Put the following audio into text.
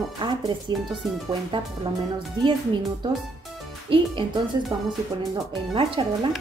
A 350 por lo menos 10 minutos. Y entonces vamos a ir poniendo en la charola.